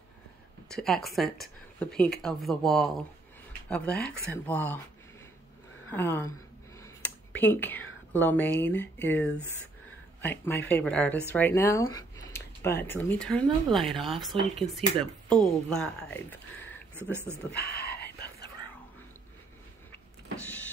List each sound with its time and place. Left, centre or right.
0.7 s speech: centre
5.9 s speech: centre
6.8 s a sound: centre
10.2 s speech: centre
15.4 s speech: centre
16.9 s speech: centre
17.5 s a sound: left